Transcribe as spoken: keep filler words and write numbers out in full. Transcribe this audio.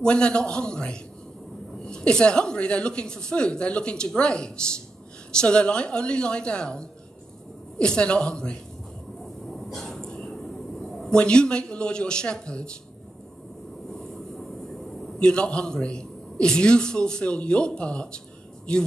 When they're not hungry. If they're hungry, they're looking for food. They're looking to graze. So they lie, only lie down if they're not hungry. When you make the Lord your shepherd, you're not hungry. If you fulfill your part, you